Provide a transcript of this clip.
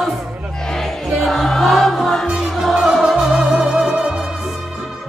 Que ni como amigos.